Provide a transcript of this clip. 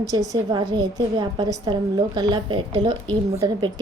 చేసే వారిని అయితే వ్యాపార స్థలంలో కల్లా పెట్టెలో ఈ మూటను పెట్టి.